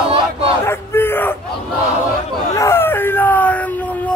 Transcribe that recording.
أكبر. تكبير. الله أكبر. لا إله إلا الله.